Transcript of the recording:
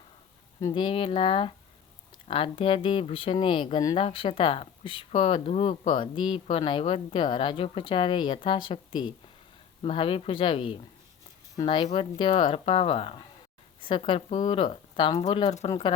देवीला आद्यादी भूषणे, गंधाक्षता, पुष्प, धूप, दीप, नैवेद्य, राजोपचारे यथाशक्ती भावे पूजावी. नैवेद्य अर्पावा. सकर्पूर तांबूल अर्पण करा.